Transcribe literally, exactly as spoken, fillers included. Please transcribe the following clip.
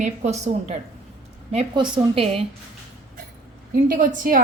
మేపుకొస్తూ ఉంటాడు. మేపుకొస్తూ ఉంటే ఇంటికి వచ్చి.